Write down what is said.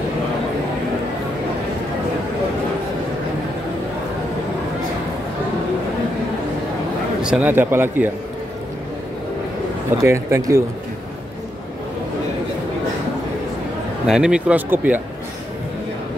Di sana ada apa lagi ya? Oke, thank you. Nah, ini mikroskop ya.